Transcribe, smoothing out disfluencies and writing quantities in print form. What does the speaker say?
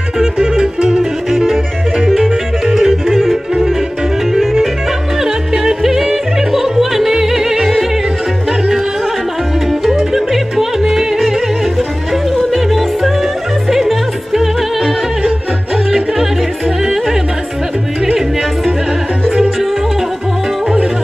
Am arat pe alte pogoane, dar n-am avut pripoane. În lume n-o să se nască omul care să mă stăpânească. Zice o vorbă.